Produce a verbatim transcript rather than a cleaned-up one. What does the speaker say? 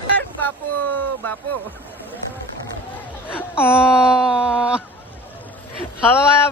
બાપુ બાપુ ઓ હળવાયા.